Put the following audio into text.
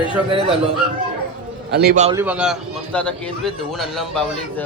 Fresh वगैरे झालो आणि बावली बघा मस्त आता केस बीस धुवून आणला बावलीचं.